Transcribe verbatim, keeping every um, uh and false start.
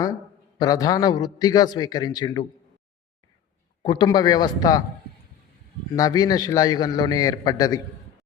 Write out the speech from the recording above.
ప్రధాన వృత్తిగా స్వీకరించిండు. కుటుంబ వ్యవస్థ నవీన శిలాయుగంలోనే ఏర్పడ్డది.